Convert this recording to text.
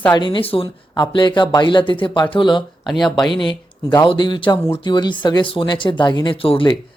साडी नेसून आपल्या एका बाईला तेथे पाठवलं आणि या बाईने गावदेवीच्या मूर्तीवरील सगळे सोन्याचे दागिने चोरले.